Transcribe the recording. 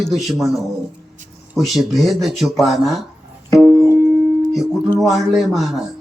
दुश्मन हो, कुछ भेद छुपाना. हे कुठून वाढलंय महाराज?